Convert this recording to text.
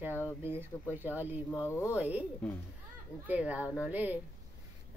विदेशको पैसा अलि महँगो हो है, त्यही भावनाले।